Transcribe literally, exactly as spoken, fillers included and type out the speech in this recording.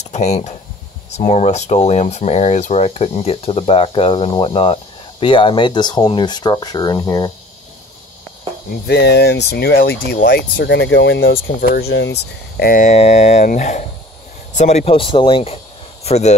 Paint, some more Rust-Oleums from areas where I couldn't get to the back of and whatnot. But yeah, I made this whole new structure in here. And then some new L E D lights are gonna go in those conversions, and somebody posted the link for the